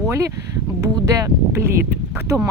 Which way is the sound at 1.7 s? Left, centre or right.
Right.